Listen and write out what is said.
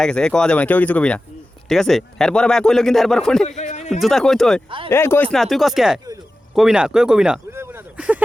গেছে, এই কওয়া যাবে না, কেউ কিছু কবি না, ঠিক আছে? এরপরে ভাই কইলো কিন্তু এরপর কোন জুতা কই তুই? এই কইস না, তুই কস কে? কবি না, কই কবি না।